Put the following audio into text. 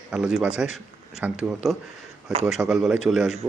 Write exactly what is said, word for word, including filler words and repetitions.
আল্লাহ যদি বাঁচায় শান্তি মতো হয়তো বা সকালবেলায় চলে আসবো।